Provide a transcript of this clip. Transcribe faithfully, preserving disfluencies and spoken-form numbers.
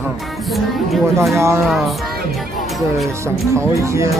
如果大家呢，这个想淘一些。